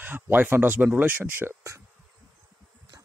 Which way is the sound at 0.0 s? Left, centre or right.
Right.